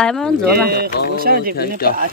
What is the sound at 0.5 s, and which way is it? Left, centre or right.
Speech, right.